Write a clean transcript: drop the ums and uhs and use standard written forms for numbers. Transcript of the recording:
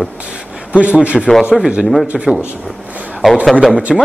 Вот пусть лучше философией занимаются философы. А вот когда математика